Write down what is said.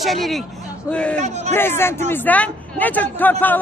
Eləyirik prezidentimizdən necə torpaqlar.